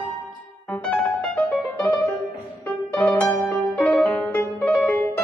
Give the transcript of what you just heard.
(no speech)